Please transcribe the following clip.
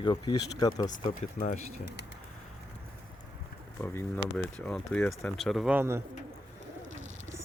Piszczka to 115 powinno być. O, tu jest ten czerwony.